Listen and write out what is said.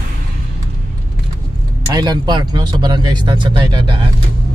Highland Park, no? Sa Barangay Stanza tayo dadaan.